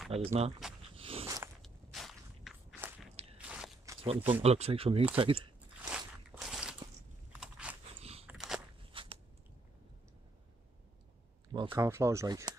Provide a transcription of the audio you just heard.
That is now. That's what the bunker looks like from the outside. Well camouflage like.